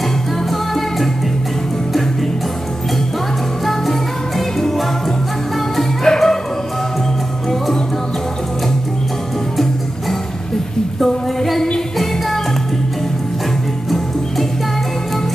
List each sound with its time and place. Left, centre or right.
0.5 s music: centre
4.6 s music: centre
6.0 s music: centre